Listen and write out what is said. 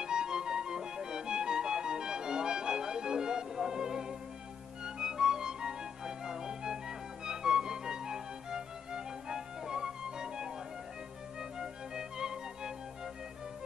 (no speech)